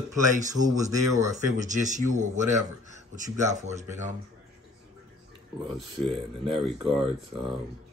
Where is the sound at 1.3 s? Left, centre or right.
Right.